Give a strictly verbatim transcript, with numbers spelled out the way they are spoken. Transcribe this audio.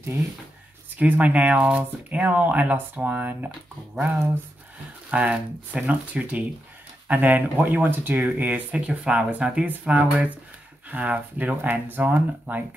Deep. Excuse my nails. Ew, I lost one. Gross. Um, so not too deep. And then what you want to do is take your flowers. Now these flowers have little ends on, like